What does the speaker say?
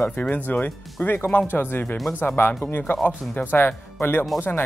Phía bên dưới, quý vị có mong chờ gì về mức giá bán cũng như các option theo xe và liệu mẫu xe này?